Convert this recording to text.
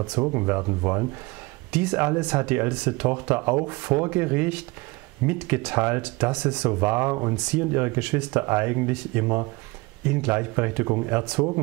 Erzogen werden wollen. Dies alles hat die älteste Tochter auch vor Gericht mitgeteilt, dass es so war und sie und ihre Geschwister eigentlich immer in Gleichberechtigung erzogen.